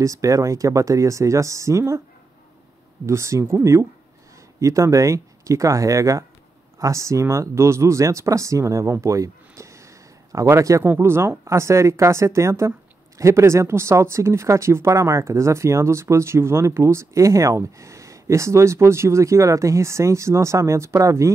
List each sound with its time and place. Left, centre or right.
0.0 s speech: right
3.1 s speech: right
9.0 s a sound: right
10.8 s speech: right